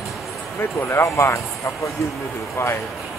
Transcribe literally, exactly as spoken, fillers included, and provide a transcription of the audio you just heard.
ไม่ตรวจอะไรมากมายครับก็ยื่นมือถือไป